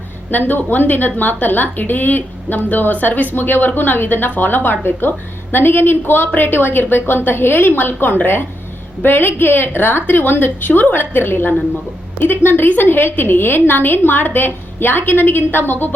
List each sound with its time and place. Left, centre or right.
0.3 s a woman's voice: left